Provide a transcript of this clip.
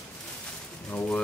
No.